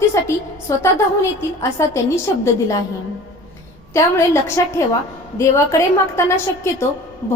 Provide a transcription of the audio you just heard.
साठी स्वतः धावून येतील असा त्यांनी शब्द दिला आहे. त्यामुळे लक्षात ठेवा, देवाकडे मागताना शक्यतो.